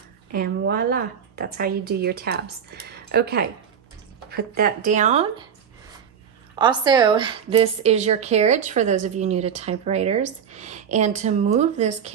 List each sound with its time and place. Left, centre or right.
0.3 s a woman's voice: right
6.5 s a woman's voice: centre